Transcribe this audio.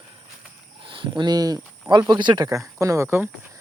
উনি অল্প কিছু টাকা কোনো রকম।